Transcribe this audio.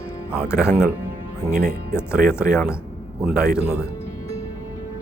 ആഗ്രഹങ്ങൾ അങ്ങനെ എത്രയെത്രയാണ് ഉണ്ടായിരുന്നത്.